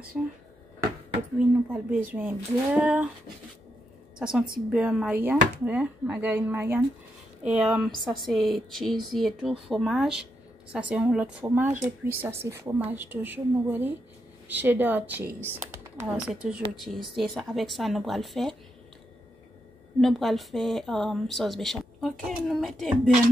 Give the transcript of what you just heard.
Epi nou pral bezwen bè. Sa son ti bè Marianne, wè, margarine Marianne. E sa se cheese et tout, fwomaj. Sa se yon lòt fwomaj. Epi sa se fwomaj toujou, nou wè li. Cheddar cheese. Alò, se toujou cheese. Se sa, avèk sa nou pral fè. Nou pral fè sòs bechamel. Ok, nou mete bè.